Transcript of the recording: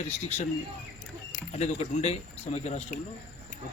Restriction అనేది ఒకటి ఉండే సమైక్య రాష్ట్రంలో.